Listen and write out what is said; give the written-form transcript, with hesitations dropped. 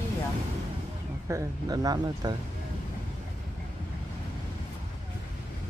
OK ដល់ណានៅទៅ។